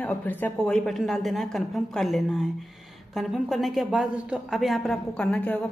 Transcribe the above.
और फिर से आपको वही पैटर्न डाल देना है, कंफर्म कर लेना है। कंफर्म करने के बाद दोस्तों अब यहाँ पर आपको करना क्या होगा,